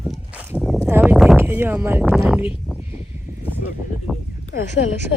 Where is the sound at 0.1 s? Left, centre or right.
Centre.